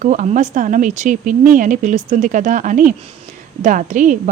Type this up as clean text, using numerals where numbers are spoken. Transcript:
అమ్మ స్థానం ఇచ్చి పిన్ని అని పిలుస్తుంది కదా అని దాత్రి.